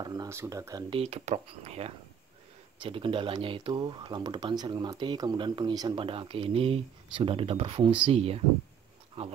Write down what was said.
Karena sudah ganti keprok ya. Jadi kendalanya itu lampu depan sering mati, kemudian pengisian pada aki ini sudah tidak berfungsi ya.